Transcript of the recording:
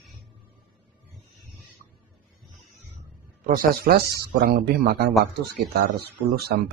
Proses flash kurang lebih makan waktu sekitar 10 sampai